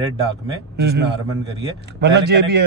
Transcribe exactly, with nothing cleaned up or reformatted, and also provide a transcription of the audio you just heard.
Dark में, जिसमें हरमन करी है। वरना J B L.